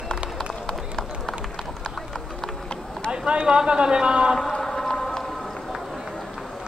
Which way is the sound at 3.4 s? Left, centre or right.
Right.